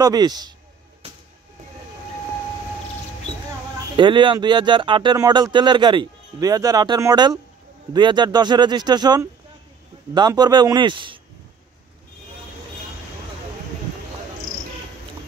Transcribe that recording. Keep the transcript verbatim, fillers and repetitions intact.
বিশ। এলিয়ন দুই হাজার আটের মডেল, তেলের গাড়ি, দুই হাজার আটের মডেল, দুই হাজার দশের রেজিস্ট্রেশন, দাম পড়বে উনিশ।